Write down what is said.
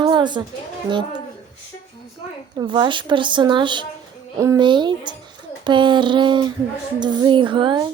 Глаза? Нет. Ваш персонаж умеет передвигать?